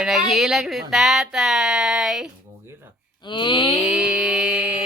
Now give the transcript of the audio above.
Naghilak si tatay. Kung gilak. Eh.